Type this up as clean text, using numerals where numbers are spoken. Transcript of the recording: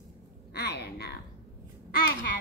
I don't know. I have.